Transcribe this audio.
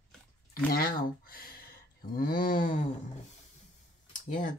Now, yeah.